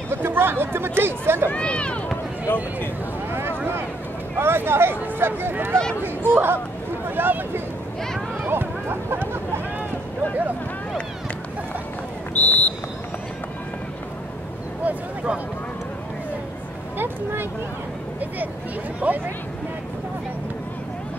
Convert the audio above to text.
Look to Brian. Look to Mateen. Send him. Go, Mateen. All right, now, hey, check in. Look up, Mateen. Up. Keep it down, Mateen. Oh. Don't hit him. That's my hand. Is it peach?